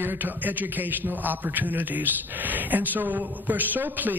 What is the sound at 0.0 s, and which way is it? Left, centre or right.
A man's voice, right.